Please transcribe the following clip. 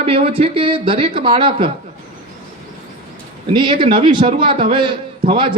એવો છે કે દરેક બાળક ની એક નવી શરૂઆત હવે થવા.